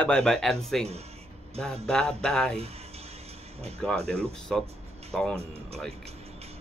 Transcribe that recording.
Bye Bye by NSYNC. Bye bye bye. Oh my God, they look so toned, like.